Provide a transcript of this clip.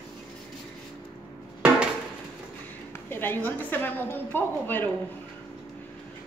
El ayudante se me mojó un poco, pero